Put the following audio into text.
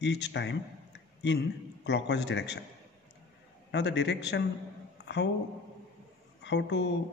each time in clockwise direction. Now the direction, how to